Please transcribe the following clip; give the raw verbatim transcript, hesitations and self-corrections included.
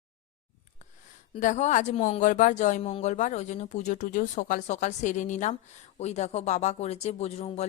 দেখো আজ মঙ্গলবার, জয় মঙ্গলবার, ওই জন্য পুজো টুজো সকাল সকাল সেরে নিলাম। ওই দেখো বাবা করেছে বজরংবলী।